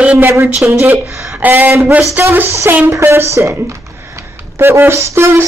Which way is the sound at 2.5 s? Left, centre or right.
Right.